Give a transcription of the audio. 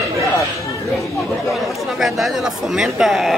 Na verdade, ela fomenta